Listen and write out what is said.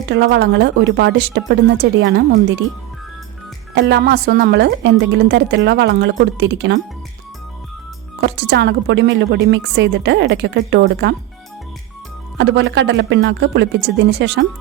വളങ്ങൾ ഒരുപാട് ഇഷ്ടപ്പെടുന്ന ചെടിയാണ് മുന്തിരി. എല്ലാ മാസവും നമ്മൾ എന്തെങ്കിലും തരത്തിലുള്ള വളങ്ങൾ കൊടുത്തിരിക്കണം. കുറച്ച് ചാണകപ്പൊടി എല്ലുപൊടി മിക്സ് ചെയ്തിട്ട് ഇടയ്ക്കൊക്കെ ഇട്ട് കൊടുക്കാം. അതുപോലെ കടലപ്പിണ്ണാക്ക് പുളിപ്പിച്ചതിന് ശേഷം